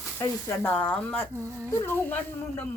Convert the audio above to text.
Ay, salamat. Tulungan mo naman.